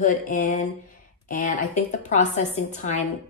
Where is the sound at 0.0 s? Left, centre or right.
Left.